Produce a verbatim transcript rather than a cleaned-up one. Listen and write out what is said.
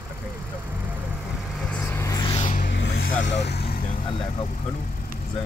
Akan Intercontinental Express. Kuma insha Allah rabbi, idan Allah ya kawo ku Kano, zan.